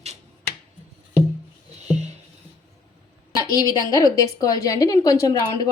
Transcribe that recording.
ఈ విధంగా రుద్దేసుకోవాలి అండి. నేను కొంచెం రౌండ్గా.